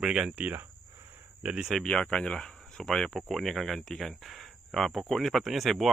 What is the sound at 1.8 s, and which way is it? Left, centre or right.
Speech, centre.